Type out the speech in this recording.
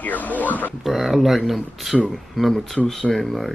Hear more from But I like number two. Number two seemed like.